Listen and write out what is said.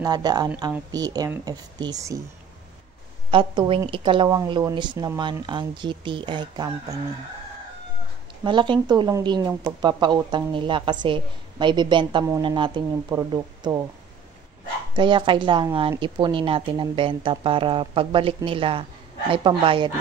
Nadaan ang PMFTC. At tuwing ikalawang Lunes naman ang GTI Company. Malaking tulong din yung pagpapautang nila kasi maibebenta muna natin yung produkto. Kaya kailangan ipunin natin ang benta para pagbalik nila may pambayad.